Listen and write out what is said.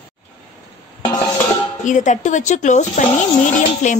இதை தட்டு வச்சு க்ளோஸ் பண்ணி மீடியம் ஃப்ளேம்.